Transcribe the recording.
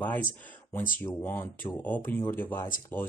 Device. Once you want to open your device, close.